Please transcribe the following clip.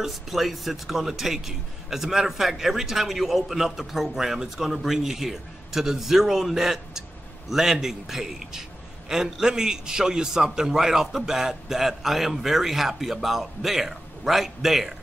First place it's going to take you. As a matter of fact, every time when you open up the program, it's going to bring you here to the ZeroNet landing page. And let me show you something right off the bat that I am very happy about there, right there.